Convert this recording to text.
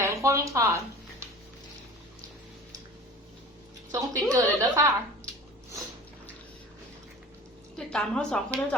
นคนค่ะ ส่งสติ๊กเกอร์เลยเด้อค่ะ ติดตามเขาสองคนนะจ๊ะ